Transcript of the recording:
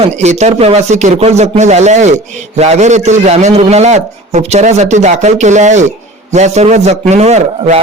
इतर प्रवासी किरकोळ जखमी झाले आहे. रावेर येथील ग्रामीण रुग्णालयात उपचारासाठी दाखल केले आहे. या सर्व जखमींवर.